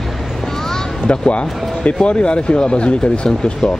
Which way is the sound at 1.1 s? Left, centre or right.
Left.